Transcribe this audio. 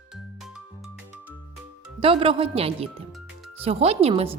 Доброго дня, діти! Сьогодні ми з